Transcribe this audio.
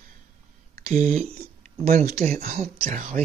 Que, bueno, usted otra vez.